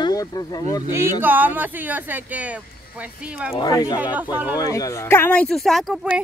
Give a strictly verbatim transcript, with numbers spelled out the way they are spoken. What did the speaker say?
Por favor, por favor. ¿Y cómo si yo sé que, pues sí, vamos a Óigala, pues, óigala. Cama y su saco, pues.